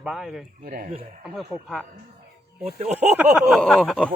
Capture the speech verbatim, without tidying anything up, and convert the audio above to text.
บายเลย อยู่ไหน อำเภอพบพระ โอ้โห โอ้โอ้